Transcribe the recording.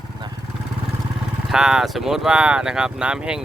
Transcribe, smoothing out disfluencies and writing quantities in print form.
นะ ถ้าสมมติว่านะครับน้ำแห้ง